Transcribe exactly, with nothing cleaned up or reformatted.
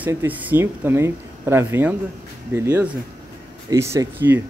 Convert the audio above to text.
sessenta e cinco também para venda, beleza? Esse aqui.